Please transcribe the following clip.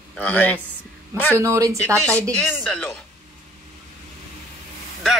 Okay? Yes. Masunurin si Tatay It is Diggs. in the law that